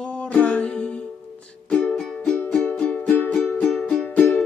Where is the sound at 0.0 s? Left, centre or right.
Left.